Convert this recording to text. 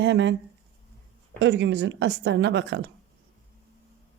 Hemen örgümüzün astarına bakalım.